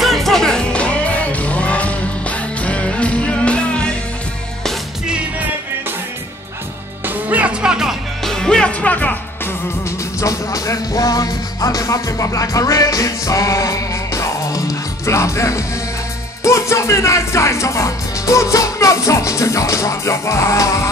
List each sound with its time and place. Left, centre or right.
0.0 s music: centre
7.1 s music: right
8.2 s music: centre
8.8 s music: left
9.8 s music: left
16.4 s speech: left